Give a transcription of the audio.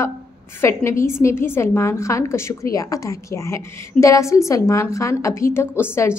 फडणवीस ने भी सलमान खान का शुक्रिया अदा किया है। दरअसल सलमान खान अभी तक उस।